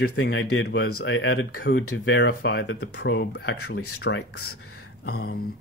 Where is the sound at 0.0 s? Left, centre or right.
Left.